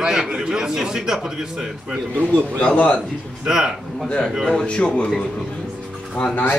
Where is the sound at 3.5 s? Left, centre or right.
Centre.